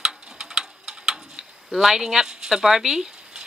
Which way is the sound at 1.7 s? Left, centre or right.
Centre.